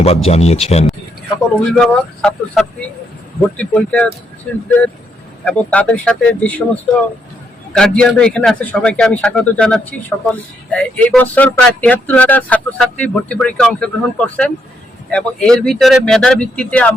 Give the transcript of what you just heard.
জানিয়েছেন। সকল অভিভাবক, ছাত্রছাত্রী, ভর্তি পরীক্ষার্থীদের এবং তাদের সাথে যে সমস্ত গার্জিয়ানরা এখানে আছে সবাইকে আমি স্বাগত জানাচ্ছি। সকল এই বছর প্রায় 73,000 ছাত্রছাত্রী ভর্তি পরীক্ষায় অংশগ্রহণ করছেন এবং এর ভিতরে মেধার ভিত্তিতে।